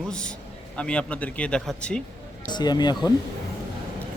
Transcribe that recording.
News আমি আপনাদেরকে দেখাচ্ছি। আমি এখন।